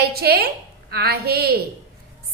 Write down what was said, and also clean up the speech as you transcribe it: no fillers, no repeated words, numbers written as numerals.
आहे.